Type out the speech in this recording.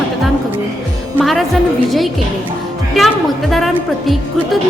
मतदान करून महाराजांना विजयी केले, त्या मतदारांप्रती कृतज्ञ.